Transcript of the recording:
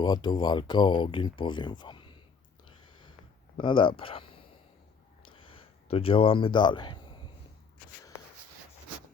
Była to walka o ogień, powiem wam. No dobra. To działamy dalej.